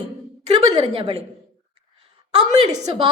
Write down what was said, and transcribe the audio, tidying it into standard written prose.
കൃപ നിറഞ്ഞവളെ, അമ്മയുടെ സ്വഭാവം.